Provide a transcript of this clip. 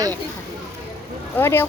กค่ะ เออ เดี๋ยว